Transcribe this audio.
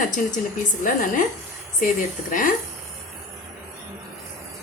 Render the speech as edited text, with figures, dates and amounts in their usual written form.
சின்ன சின்ன பீஸுகளை நான் செய்து எடுத்துக்கிறேன்.